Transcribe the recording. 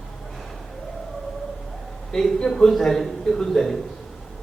ते इतके खुश झाले, इतके खुश झाले.